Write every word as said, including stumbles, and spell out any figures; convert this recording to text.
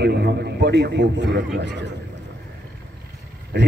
वहाँ बड़ी खूबसूरत मस्जिद।